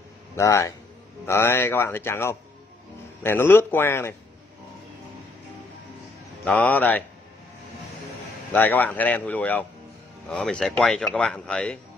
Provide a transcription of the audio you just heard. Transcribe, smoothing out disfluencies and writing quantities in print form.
Đây. Đây các bạn thấy trắng không? Này nó lướt qua này. Đó đây. Đây các bạn thấy đen thui lùi không? Đó, mình sẽ quay cho các bạn thấy.